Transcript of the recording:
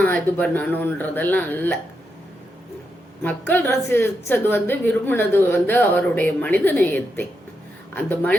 இது பண்ணணுன்றதெல்லாம் இல்லை. மக்கள் ரசித்தது வந்து விரும்பினது வந்து அவருடைய மனிதநேயத்தை. அந்த.